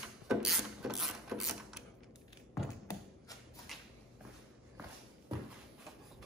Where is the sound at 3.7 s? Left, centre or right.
Centre.